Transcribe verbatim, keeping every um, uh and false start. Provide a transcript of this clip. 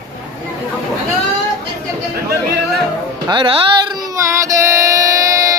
Har Har Mahadev.